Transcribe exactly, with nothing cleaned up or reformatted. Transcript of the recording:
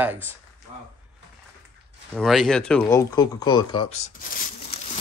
Bags. Wow. And right here too, old Coca-Cola cups.